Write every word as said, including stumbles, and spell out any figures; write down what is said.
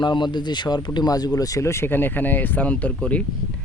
মধ্যে যে সরপুঁটি মাছগুলো ছিল সেখানে এখানে স্থানান্তর করি।